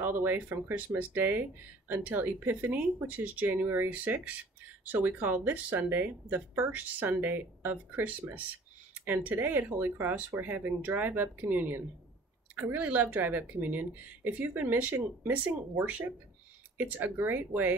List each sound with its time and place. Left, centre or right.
0.0 s speech: right